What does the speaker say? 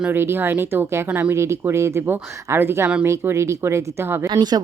Ready হয়নি, তো ওকে এখন আমি রেডি করে দেবো। আর ওদিকে আমার মেয়েকেও রেডি করে দিতে হবে। আনিশা।